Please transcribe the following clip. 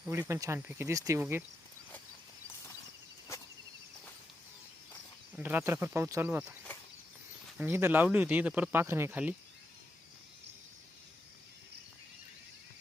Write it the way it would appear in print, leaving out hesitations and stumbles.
एवढी पण छानपैकी दिसते उगेल. आणि रात्रभर पाऊस चालू होता. आणि इथं लावली होती, इथं परत पाखरं नाही खाली.